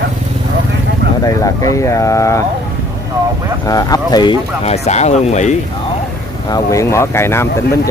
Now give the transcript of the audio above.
Ở đây là cái ấp Thị, xã Hương Mỹ, huyện Mỏ Cày Nam, tỉnh Bến Tre.